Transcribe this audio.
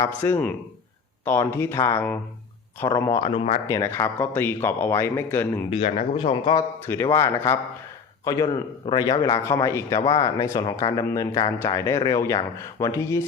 ครับซึ่ง ตอนที่ทางครม.อนุมัติเนี่ยนะครับก็ตีกรอบเอาไว้ไม่เกิน 1 เดือนนะคุณผู้ชมก็ถือได้ว่านะครับก็ย่นระยะเวลาเข้ามาอีกแต่ว่าในส่วนของการดำเนินการจ่ายได้เร็วอย่างวันที่